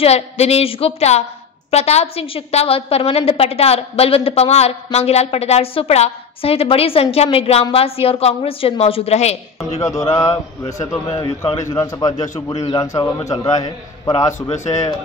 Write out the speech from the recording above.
दिनेश गुप्ता, प्रताप सिंह शक्तावत, परमानंद पटीदार, बलवंत पवार, मांगीलाल पटीदार सुपड़ा सहित बड़ी संख्या में ग्रामवासी और कांग्रेस जन मौजूद रहे। जी का दौरा वैसे तो मैं यूथ कांग्रेस विधानसभा अध्यक्ष हूँ, पूरी विधानसभा में चल रहा है, पर आज सुबह से